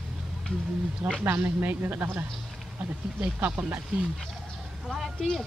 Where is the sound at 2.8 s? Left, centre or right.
Right.